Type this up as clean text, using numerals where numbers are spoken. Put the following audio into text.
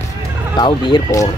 তাও বিয়ের পর।